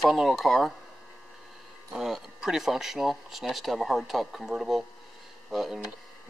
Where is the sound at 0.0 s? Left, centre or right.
Centre.